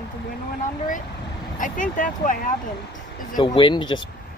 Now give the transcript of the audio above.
The wind went under it. I think that's what happened. The wind just